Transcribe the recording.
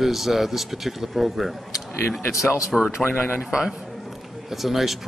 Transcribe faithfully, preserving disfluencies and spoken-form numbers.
Is uh, this particular program? It, it sells for twenty-nine ninety-five. That's a nice